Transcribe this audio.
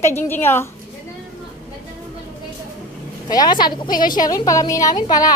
Jingjing oh. Kaya nga sabi ko kay Sherwin, paramihin namin para.